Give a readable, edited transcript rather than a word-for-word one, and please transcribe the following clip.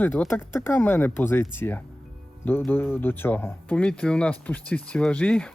Отак, така в мене позиція до цього. Помітьте, у нас пусті стілажі.